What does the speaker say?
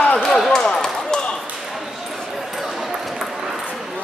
좋아, 좋아.